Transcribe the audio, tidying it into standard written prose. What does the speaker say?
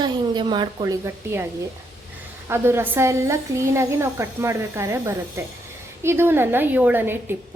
ಹೀಗೆ ಮಾಡ್ಕೊಳ್ಳಿ ಗಟ್ಟಿಯಾಗಿ. ಅದು ರಸ ಎಲ್ಲ ಕ್ಲೀನಾಗಿ ನಾವು ಕಟ್ ಮಾಡಬೇಕಾದ್ರೆ ಬರುತ್ತೆ. ಇದು ನನ್ನ 7ನೇ ಟಿಪ್ಪು.